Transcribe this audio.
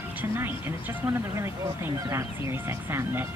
Tonight. And it's just one of the really cool things about SiriusXM that